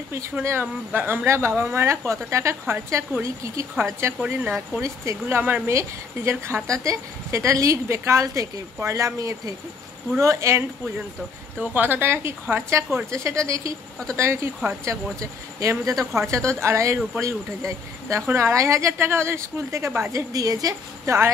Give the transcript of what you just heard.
পিছনে আমরা বাবা মারা কত টাকা খরচা করি, কি কি খরচা করি না করি, সেগুলো আমার মেয়ে নিজের খাতাতে সেটা লিখবে কাল থেকে, 1 মে থেকে পুরো এন্ড পর্যন্ত। তো কত টাকা কি খরচা করছে সেটা দেখি, কত টাকা কি খরচা করছে। এমনিতে তো খরচা তো 2.5-এর উপরেই উঠে যায়। তো এখন 2500 টাকা ওদের স্কুল থেকে বাজেট দিয়েছে, তো।